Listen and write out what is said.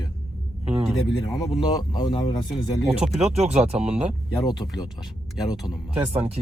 Gidebilirim ama bunda o navigasyon özelliği yok. Otopilot yok zaten bunda. Yarı otopilot var. Yarı otonom var. Tesla'nınki.